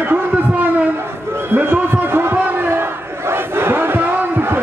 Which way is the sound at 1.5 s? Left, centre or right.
Right.